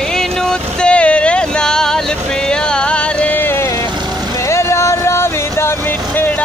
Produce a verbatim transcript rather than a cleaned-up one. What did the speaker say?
मैनू तेरे नाल प्यारे, मेरा रावी दा मिठड़ा।